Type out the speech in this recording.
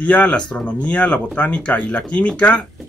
La astronomía, la botánica y la química.